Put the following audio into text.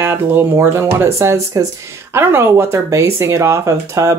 Add a little more than what it says because I don't know what they're basing it off of, tub.